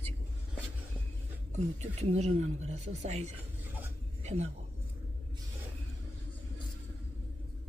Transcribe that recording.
그리고 쭉쭉 늘어나는 거라서 사이즈 편하고.